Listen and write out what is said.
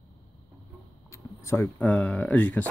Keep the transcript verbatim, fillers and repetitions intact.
So uh, as you can see.